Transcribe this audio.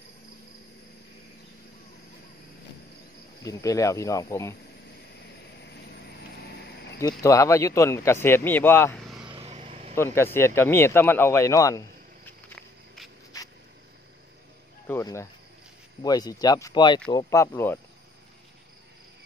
บินไปแล้วพี่น้องผม อยู่ตัว ถามว่าอยู่ต้นเกษตรมีบ่ ต้นเกษตรก็มี แต่มันเอาไว้นอน พู้นนะ บ๊วยสิจับปล่อยโตปั๊บโลด